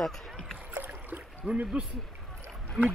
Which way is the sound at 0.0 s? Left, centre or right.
Centre.